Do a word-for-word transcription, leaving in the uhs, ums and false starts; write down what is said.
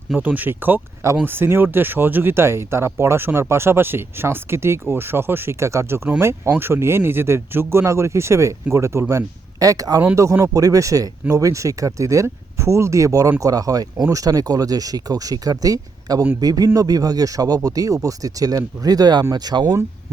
নতুন শিক্ষক এবং সিনিয়রদের সহযোগিতায় তারা পড়াশোনার পাশাপাশি সাংস্কৃতিক ও সহ শিক্ষা কার্যক্রমে অংশ নিয়ে নিজেদের যোগ্য নাগরিক হিসেবে গড়ে তুলবেন। এক আনন্দঘন পরিবেশে নবীন শিক্ষার্থীদের ফুল দিয়ে বরণ করা হয়। অনুষ্ঠানে কলেজের শিক্ষক, শিক্ষার্থী এবং বিভিন্ন বিভাগের সভাপতি উপস্থিত ছিলেন। হৃদয় আহমেদ শাওন।